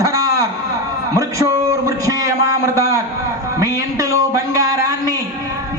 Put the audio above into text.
మృక్షోర్మృక్షేయమామృతాత్. మీ ఇంటిలో బంగారాన్ని.